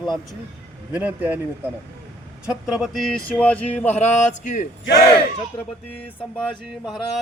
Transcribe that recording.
आमची विनंती आहे निमित्तानं. छत्रपती शिवाजी महाराज की जय! छत्रपती संभाजी महाराज.